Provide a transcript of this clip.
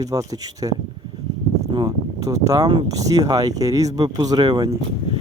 24. О, то там всі гайки, різьби позривані.